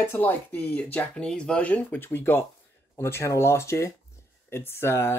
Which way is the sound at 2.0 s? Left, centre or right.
Left.